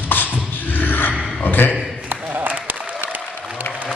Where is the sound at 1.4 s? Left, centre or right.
Left.